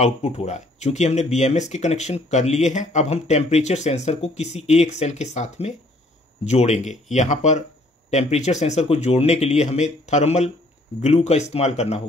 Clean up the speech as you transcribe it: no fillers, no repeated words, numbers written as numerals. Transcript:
Output हो रहा है। चूंकि हमने BMS के कनेक्शन कर लिए हैं, अब हम टेम्परेचर सेंसर को किसी एक सेल के साथ में जोड़ेंगे। यहाँ पर टेम्परेचर सेंसर को जोड़ने के लिए हमें थर्मल ग्लू का इस्तेमाल करना होगा।